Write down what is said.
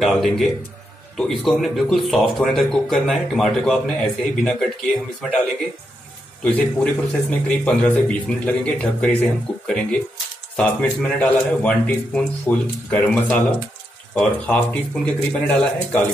डाल देंगे। तो इसको हमने बिल्कुल सॉफ्ट होने तक कुक करना है। टमाटर को आपने ऐसे ही बिना कट किए हम इसमें डालेंगे। तो इसे पूरे प्रोसेस में करीब 15 से 20 मिनट लगेंगे। ढककर इसे हम कुक करेंगे। साथ में इसमें मैंने डाला है 1 टीस्पून फुल गरम मसाला और हाफ टी स्पून के करीब मैंने डाला है काली।